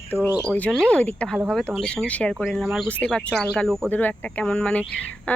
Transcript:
তো ওই জন্যেই ওই দিকটা ভালোভাবে তোমাদের সঙ্গে শেয়ার করে নিলাম। আর বুঝতেই পারছো আলগা লোক, ওদেরও একটা কেমন মানে।